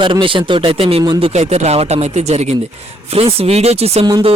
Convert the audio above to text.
Information తోటి అయితే మీ ముందుకైతే రావటం అయితే జరిగింది. ఫ్రెండ్స్, వీడియో చూసే ముందు